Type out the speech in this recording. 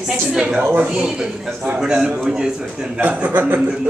Excellent. Really very nice. ఎప్పుడైనా భోజనం చేసి వచ్చాను రాత్రి 12.